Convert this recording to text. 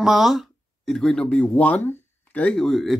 Ma, it's going to be 1. Okay,